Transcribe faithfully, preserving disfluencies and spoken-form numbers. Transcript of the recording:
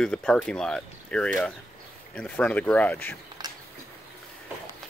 The parking lot area in the front of the garage.